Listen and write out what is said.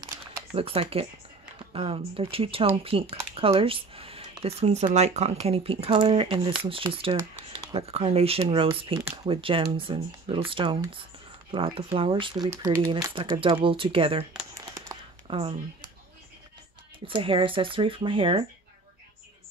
Looks like it. They're two-tone pink colors. This one's a light cotton candy pink color, and this one's just a like a carnation rose pink with gems and little stones throughout the flowers. Really pretty, and it's like a double together. It's a hair accessory for my hair.